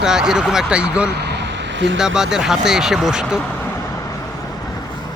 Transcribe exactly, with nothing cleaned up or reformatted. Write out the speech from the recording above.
এরকম একটা ইগল সিন্দাবাদের হাতে এসে বসতো।